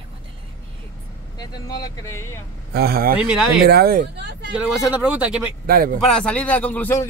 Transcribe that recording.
Este no la creía. Ajá. Ey, mira, ve. Mira, ve. Yo le voy a hacer una pregunta que me, Para salir de la conclusión. Dale, pues.